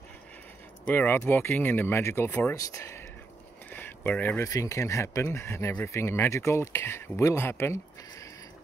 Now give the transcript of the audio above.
We're out walking in the magical forest where everything can happen and everything magical will happen.